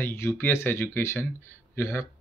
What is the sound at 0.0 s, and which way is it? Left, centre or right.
Speech, left.